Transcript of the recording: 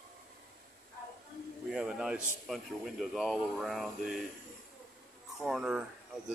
We have a nice bunch of windows all around the corner of the